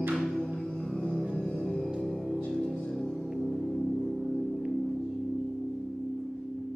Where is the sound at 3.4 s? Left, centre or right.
Centre.